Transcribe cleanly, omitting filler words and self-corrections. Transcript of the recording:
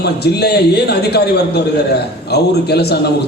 ಜಿಲ್ಲೆಯ ಏನು ಅಧಿಕಾರಿ ವರ್ಗದವರಿದ್ದಾರೆ, ಅವರು ಕೆಲಸ ನಮಗೆ.